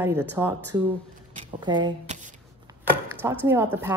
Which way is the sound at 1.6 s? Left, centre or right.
Centre.